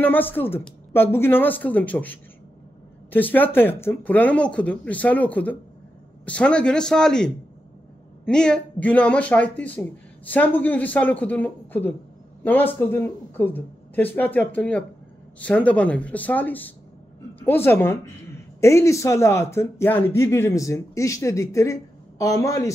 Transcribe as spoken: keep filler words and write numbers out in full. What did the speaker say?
Namaz kıldım. Bak bugün namaz kıldım çok şükür. Tesbihat da yaptım. Kur'an'ımı okudum. Risale okudum. Sana göre salihim. Niye? Günahıma şahit değilsin. Sen bugün Risale okudun mu? Okudun. Namaz kıldın, kıldın. Tesbihat yaptın, yaptın. Sen de bana göre salihsin. O zaman ehli salahatın, yani birbirimizin işledikleri amali